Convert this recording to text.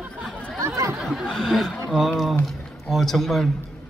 정말.